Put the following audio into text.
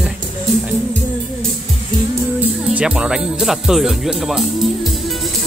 Này. Đấy. Chép của nó đánh rất là tơi và nhuyễn các bạn.